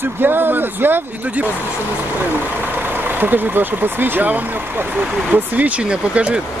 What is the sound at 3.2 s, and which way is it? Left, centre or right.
Speech, right.